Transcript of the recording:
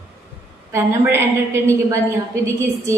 Pan number enter करने के बाद यहाँ पे देखिए।